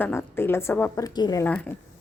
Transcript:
तेलाचा वापर केलेला आहे.